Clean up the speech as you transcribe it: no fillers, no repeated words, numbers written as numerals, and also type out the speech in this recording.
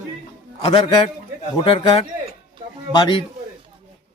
আধার card, voter card, বাড়ির।